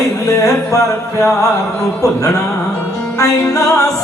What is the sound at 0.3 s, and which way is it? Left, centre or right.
Speech, left.